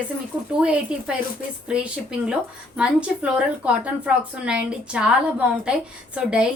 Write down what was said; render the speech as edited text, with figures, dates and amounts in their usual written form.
మీకు ₹285 ఫ్రీ షిప్పింగ్లో మంచి floral cotton frocks ఉన్నాయండి. చాలా బాగుంటాయి. So daily.